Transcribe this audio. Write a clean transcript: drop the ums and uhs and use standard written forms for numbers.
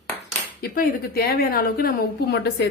இப்போ இதுக்கு தேவையான அளவுக்கு நம்ம உப்பு மட்டும் சேர்த்து.